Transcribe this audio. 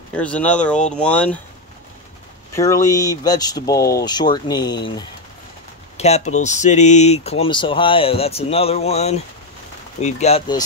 Here's another old one. Purely vegetable shortening. Capital City, Columbus, Ohio. That's another one. We've got the